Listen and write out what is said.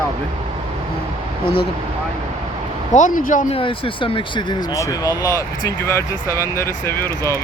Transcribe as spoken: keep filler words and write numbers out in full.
Abi. Anladım. Aynen. Var mı camiaya seslenmek istediğiniz bir şey? Abi valla bütün güvercin sevenleri seviyoruz abi.